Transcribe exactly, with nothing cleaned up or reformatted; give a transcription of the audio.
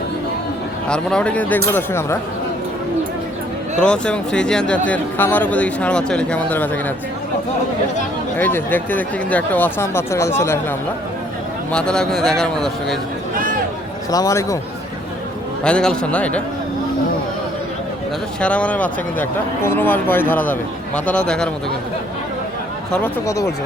আর মোটামুটি কিন্তু দেখবো দর্শক আমরা ক্রস এবং ফ্রিজিয়ান জাতের খামার উপযোগী ষাঁড় বাচ্চাগুলি কেমন দরে বেচা কিনা হচ্ছে। এই যে দেখতে দেখতে কিন্তু একটা অসাম বাচ্চার কাছে চলে আসলাম আমরা। মাথাটা কিন্তু দেখার মতো দর্শক। এই যে সালাম আলাইকুম ভাইদের কালেকশন না এটা? দর্শক সেরা মানের বাচ্চা কিন্তু একটা, পনেরো মাস বয়স ধরা যাবে, মাথাটাও দেখার মতো কিন্তু। সর্বোচ্চ কত বলছে?